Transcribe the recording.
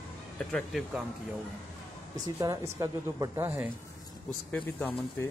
Attractive काम किया हुआ है। इसी तरह इसका जो दुपट्टा है उस पर भी दामन पे।